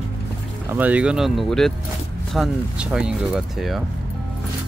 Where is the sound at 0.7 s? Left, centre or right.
Centre.